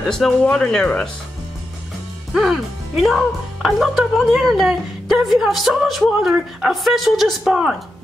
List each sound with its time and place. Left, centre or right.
0.0 s speech: centre
2.3 s speech: centre